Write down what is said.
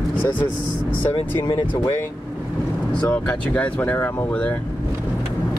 It says it's 17 minutes away, so I'll catch you guys whenever I'm over there.